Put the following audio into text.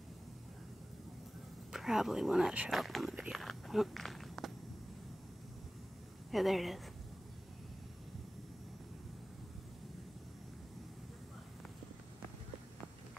Probably will not show up on the video. Oh. Yeah, there it is.